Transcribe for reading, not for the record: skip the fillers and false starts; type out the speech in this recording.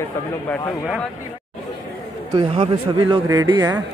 सभी लोग बैठे हुए हैं। तो यहाँ पे सभी लोग रेडी हैं।